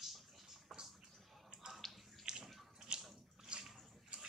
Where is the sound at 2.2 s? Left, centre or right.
Centre.